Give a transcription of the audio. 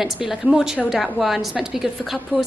Meant to be like a more chilled out one. It's meant to be good for couples.